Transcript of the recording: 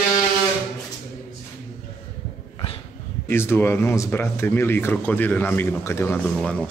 Izduva nos, brate, mili, i krokodile namignu kad je ona dunula nos.